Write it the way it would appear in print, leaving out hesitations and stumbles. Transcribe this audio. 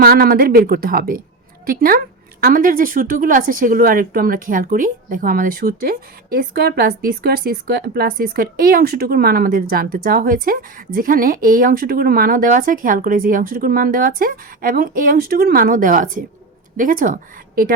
মান আমাদের বের করতে হবে, ঠিক না? আমাদের যে সূত্রগুলো আছে সেগুলো আর একটু আমরা খেয়াল করি। দেখো, আমাদের সূত্রে a square plus b square c square plus c square এই অংশটুকুর মান আমাদের জানতে চাওয়া হয়েছে, যেখানে এই অংশটুকুর মানও দেওয়া আছে। খেয়াল করে যে এই অংশটুকুর মান দেওয়া আছে এবং এই অংশটুকুর মানও দেওয়া আছে, দেখেছো? এটা।